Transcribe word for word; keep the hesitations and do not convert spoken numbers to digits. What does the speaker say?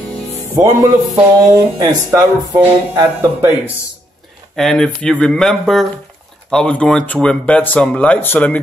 Formula foam and styrofoam at the base. And if you remember, I was going to embed some light. So let me